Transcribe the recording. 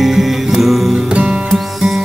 (no speech)